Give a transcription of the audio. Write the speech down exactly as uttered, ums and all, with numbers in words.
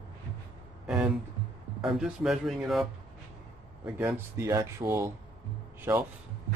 And I'm just measuring it up against the actual shelf.